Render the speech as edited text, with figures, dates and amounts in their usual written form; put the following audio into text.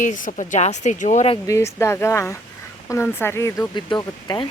ಸ್ವಲ್ಪ ಜಾಸ್ತಿ ಜೋರಾಗಿ ಬೀಸಿದಾಗ ಒಂದೊಂದು ಸಾರಿ ಇದು ಬಿದ್ದೋಗುತ್ತೆ.